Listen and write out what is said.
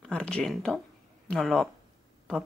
Argento, non l'ho proprio.